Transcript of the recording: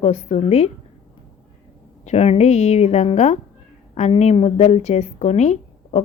వస్తుంది. చూడండి, ఈ విధంగా అన్ని ముద్దలు చేసుకొని.